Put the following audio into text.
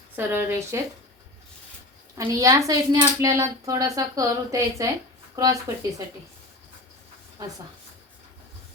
सरळ रेषेत. आणि या साईडने आपल्याला थोडासा कर्व द्यायचा आहे क्रॉस पट्टीसाठी असा.